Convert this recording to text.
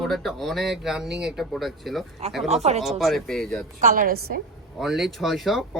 প্রোডাক্টটা অনেক রানিং একটা প্রোডাক্ট ছিল, এখন হচ্ছে অফারে পেয়ে যাচ্ছে। কালার আছে। অনলি 600।